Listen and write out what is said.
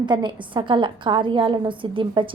వెంటనే సకల కార్యాలను సిద్ధింప.